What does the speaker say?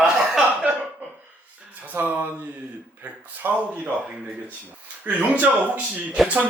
자산이 104억이라 104개 치나. 그 용자가 혹시 개천.